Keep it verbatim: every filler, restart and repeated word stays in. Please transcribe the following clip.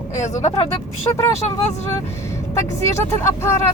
Jezu, naprawdę przepraszam was, że tak zjeżdża ten aparat.